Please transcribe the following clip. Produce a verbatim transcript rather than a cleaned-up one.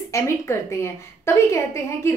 Emit करते हैं। तभी कहते हैं कि।